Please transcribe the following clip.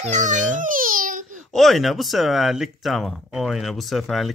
Şöyle. Oyna bu seferlik, tamam. Oyna bu seferlik.